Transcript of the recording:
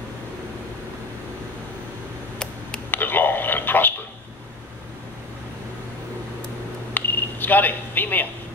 Live long and prosper. Scotty, beam me up.